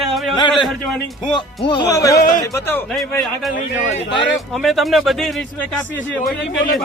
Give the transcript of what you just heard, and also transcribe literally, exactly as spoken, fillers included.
વ્યવસ્થા સર્જવાની. હું શું વ્યવસ્થા છે બતાવો. નહીં ભાઈ, આગળ નહીં જવાની. અમે તમને બધી રિસ્પેક્ટ આપીએ છીએ, બધી કરીએ.